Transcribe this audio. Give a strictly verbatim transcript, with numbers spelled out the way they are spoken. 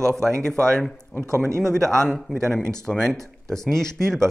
Drauf reingefallen und kommen immer wieder an mit einem Instrument, das nie spielbar